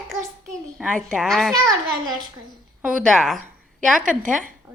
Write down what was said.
ಕೊಡ್ತೀನಿ. ಆಯ್ತಾ? ಹರ್ಷವರ್ಧನ್ ನೋಡ್ಕೊಂಡು. ಹೌದಾ? ಯಾಕಂತೆ?